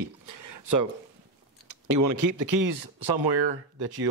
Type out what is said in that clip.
So you want to keep the keys somewhere that